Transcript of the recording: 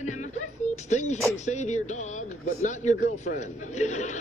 Things you can say to your dog, but not your girlfriend.